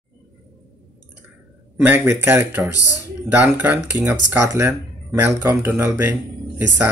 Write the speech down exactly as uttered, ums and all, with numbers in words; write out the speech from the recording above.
Macbeth characters: Duncan, King of Scotland; Malcolm Donalbain, his son.